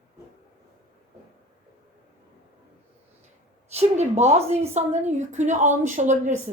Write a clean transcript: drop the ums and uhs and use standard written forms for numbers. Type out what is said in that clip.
Şimdi bazı insanların yükünü almış olabilirsiniz.